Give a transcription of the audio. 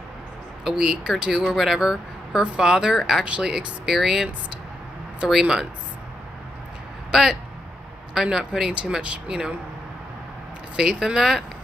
a week or two or whatever. Her father actually experienced 3 months. But I'm not putting too much, you know, faith in that.